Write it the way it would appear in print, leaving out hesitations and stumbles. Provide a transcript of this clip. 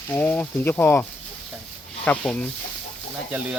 โอ้ถึงจะพอ ใช่ ครับผม น่าจะเหลือ